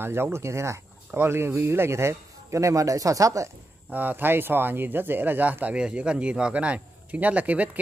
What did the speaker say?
Giấu được như thế này. Các bác lưu ý là như thế. Cho nên mà đẩy sò sắt ấy, thay sò nhìn rất dễ là ra, tại vì chỉ cần nhìn vào cái này. Thứ nhất là cái vết.